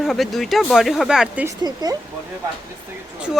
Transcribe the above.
হবে দুইটা, বডি হবে 38 থেকে বডি হবে 38 থেকে 44।